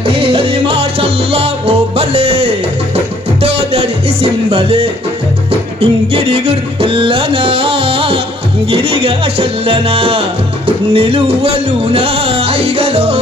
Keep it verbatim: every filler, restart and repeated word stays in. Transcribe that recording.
اللي ما شاء الله وبلي تودر اسم بلي انجري لنا انجري أشلنا نلولونا.